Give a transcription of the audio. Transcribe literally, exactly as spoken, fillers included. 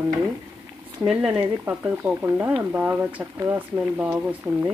Smell అనేది పక్కకు పోకుండా బాగా చక్కగా స్మెల్ బాగా వస్తుంది.